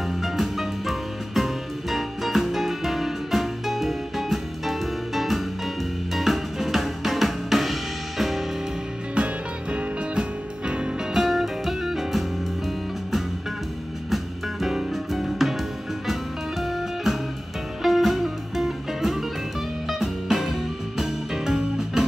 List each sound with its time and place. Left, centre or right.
0.2 s music: centre
6.1 s drum kit: centre
9.1 s music: right
11.1 s music: centre
14.1 s music: centre